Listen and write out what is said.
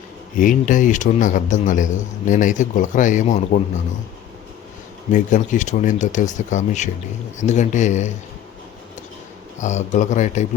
ఏంటా ఈ స్టోన్ నాకు అర్థం కాలేదు. నేనైతే గులకరాయి ఏమో అనుకుంటున్నాను. మీకు కనుక ఈ స్టోన్ ఏంటో తెలిస్తే కామెంట్ చేయండి. ఎందుకంటే ఆ గులకరాయి టైప్లో.